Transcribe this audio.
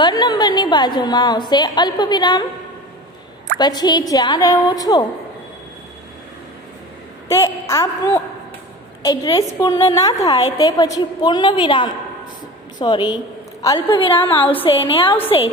ઘર નંબરની બાજુમાં આવશે અલ્પવિરામ. પછી જ્યાં રહો છો તે આપણું એડ્રેસ પૂર્ણ ના થાય તે પછી પૂર્ણ વિરામ, સોરી, અલ્પવિરામ આવશે ને આવશે.